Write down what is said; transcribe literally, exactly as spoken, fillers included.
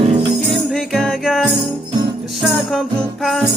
ยิ้มให้แก่กันสร้างความผูกพัน